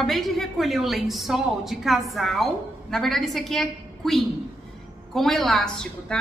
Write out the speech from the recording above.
Acabei de recolher o lençol de casal. Na verdade, esse aqui é queen, com elástico, tá?